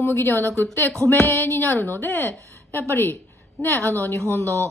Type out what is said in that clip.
麦ではなくて米になるので、やっぱりね、日本の。